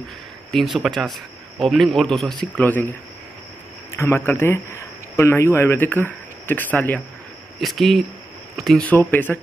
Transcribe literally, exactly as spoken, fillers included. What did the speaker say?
तीन सौ पचास ओपनिंग और दो सौ अस्सी क्लोजिंग है। हम बात करते हैं पूर्णायु आयुर्वेदिक चिकित्सालय, इसकी तीन सौ पैंसठ।